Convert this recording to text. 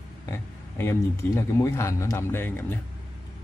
Đấy, anh em nhìn kỹ là cái mũi hàn nó nằm đây anh em nhé.